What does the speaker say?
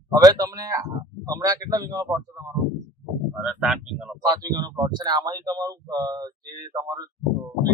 હવે તમને હમણાં કેટલા વીઘાનો પ્લોટ છે તમારો? મારે 7 વીઘાનો. 7 વીઘાનો પ્લોટ છે અને આમાંથી તમારું જે તમારું